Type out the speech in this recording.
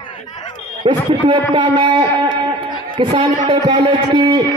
इस प्रतियोगिता में किसान इंटर कॉलेज की।